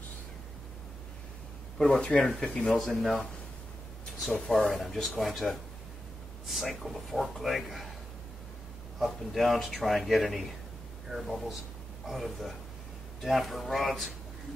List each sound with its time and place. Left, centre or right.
1.8 s speech: centre
2.8 s a man's voice: centre
4.5 s a man's voice: centre
9.0 s a man's voice: centre